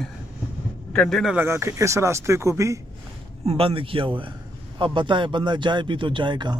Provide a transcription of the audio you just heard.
Container लगा के इस रास्ते को भी बंद किया हुआ है। अब बताएं बंदा जाए भी तो जाए कहाँ।